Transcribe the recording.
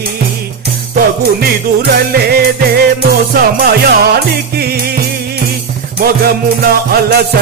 తగు నిదురలేదేమో సమయానికి, మొగమున అలస.